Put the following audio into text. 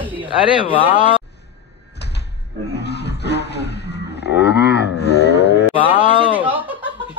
अरे वाह वाह।